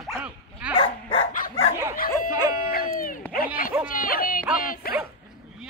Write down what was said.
Go. Out. Yes, sir. Yes, sir. Yes, sir.